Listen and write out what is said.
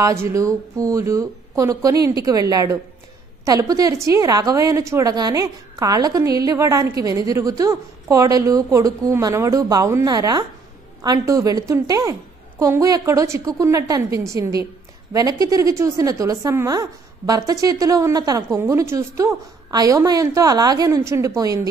గాజులు, పూలు కొనుక్కొని ఇంటికి వెళ్ళాడు. తలుపు తెరిచి రాఘవయ్యను చూడగానే కాళ్లకు నీళ్లివ్వడానికి వెనుదిరుగుతూ, కోడలు, కొడుకు, మనవడు బావున్నారా అంటూ వెళుతుంటే కొంగు ఎక్కడో చిక్కుకున్నట్టు అనిపించింది. వెనక్కి తిరిగి చూసిన తులసమ్మ భర్త చేతిలో ఉన్న తన కొంగును చూస్తూ అయోమయంతో అలాగే నుంచుండిపోయింది.